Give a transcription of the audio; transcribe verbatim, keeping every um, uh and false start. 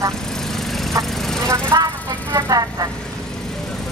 Még azért várunk egy fél percet.